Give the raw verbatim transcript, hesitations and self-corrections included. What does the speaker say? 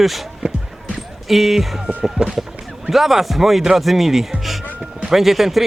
I dla was, moi drodzy mili, będzie ten trik.